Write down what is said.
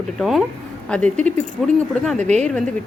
விட்டுட்டோம். அது திருப்பி பிடுங்க பிடுங்க அந்த வேர் வந்து விட்டு.